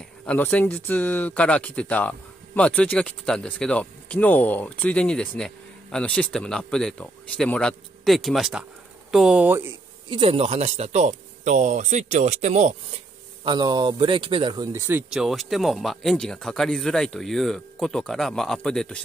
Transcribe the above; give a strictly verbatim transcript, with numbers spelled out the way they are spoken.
あの、先日から来てた、まあ通知が来てたんですけど、昨日ついでにですね、あのシステムのアップデートしてもらってきました。と、以前の話だと、とスイッチを押しても、あの、ブレーキペダル踏んでスイッチを押しても、まあ、エンジンがかかりづらいということから、まあ、アップデートして。